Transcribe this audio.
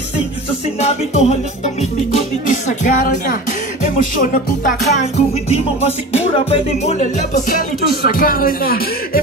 Sa sinabi to halatang ipikon, ito'y sagara na. Emosyon na tutakan, kung hindi mo masikmura, pwede mo lalabasan, ito'y sagara na.